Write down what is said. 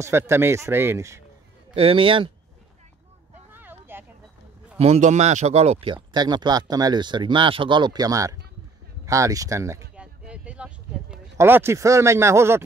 Azt vettem észre én is. Ő milyen? Mondom, más a galopja. Tegnap láttam először, hogy más a galopja már. Hál' Istennek. A Laci fölmegy, mert hozott.